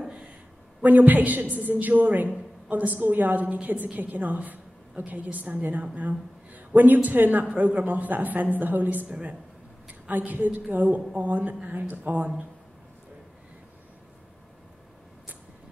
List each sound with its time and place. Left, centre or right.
0.8 s a woman's voice: right
9.1 s speech: right
10.0 s a woman's voice: right